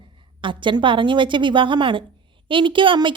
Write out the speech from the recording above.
അച്ഛൻ പറഞ്ഞു വെച്ച വിവാഹമാണ്. എനിക്കും അമ്മയ്ക്കും.